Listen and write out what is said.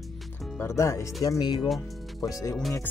¿verdad? Este amigo pues es un